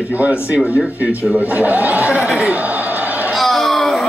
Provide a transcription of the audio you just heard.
If you want to see what your future looks like.